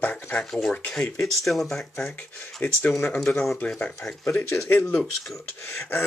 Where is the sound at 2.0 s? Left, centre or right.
Left.